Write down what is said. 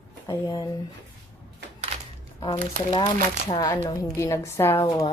Ayan. Salamat sa ano, hindi nagsawa.